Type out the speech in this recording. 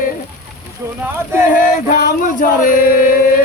সোনা দেহে ঘাম ঝরে।